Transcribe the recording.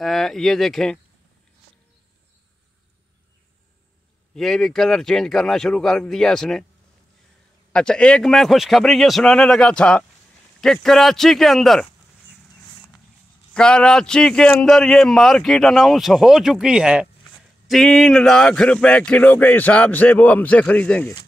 ये देखें, ये भी कलर चेंज करना शुरू कर दिया इसने। अच्छा, एक मैं खुशखबरी ये सुनाने लगा था कि कराची के अंदर ये मार्केट अनाउंस हो चुकी है, 3 लाख रुपए किलो के हिसाब से वो हमसे ख़रीदेंगे।